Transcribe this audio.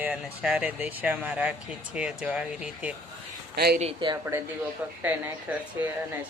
અને ચારે દિશામાં રાખી છે. જો આવી રીતે આપણે દીવો પ્રગટાઈ નાખ્યો છે અને.